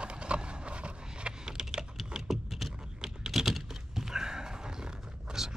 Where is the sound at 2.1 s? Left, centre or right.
Centre.